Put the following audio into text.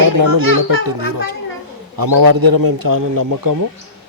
నన్ను లీలపెట్టింది. ఈరోజు అమ్మవారి దగ్గర మేము చాలా నమ్మకము.